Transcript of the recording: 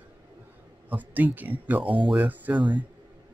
of thinking, your own way of feeling.